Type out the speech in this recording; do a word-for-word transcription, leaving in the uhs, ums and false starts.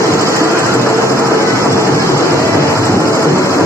(no speech)